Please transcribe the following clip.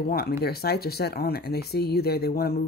Want. I mean, their sights are set on it, and they see you there. They want to move.